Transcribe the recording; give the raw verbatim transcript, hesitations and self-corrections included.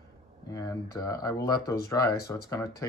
And uh, I will let those dry, so it's gonna take